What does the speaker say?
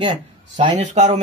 है, sine square.